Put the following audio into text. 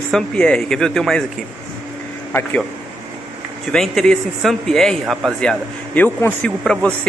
Sampierre, quer ver? Eu tenho mais aqui. Aqui, ó. Se tiver interesse em Sampierre, rapaziada, eu consigo pra você